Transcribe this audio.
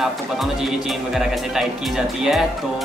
आपको पता होना चाहिए चेन वगैरह कैसे टाइट की जाती है। तो।